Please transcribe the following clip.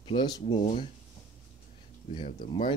plus 1. We have the